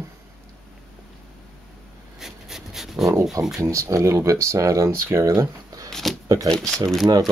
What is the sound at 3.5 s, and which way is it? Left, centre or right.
Speech, right.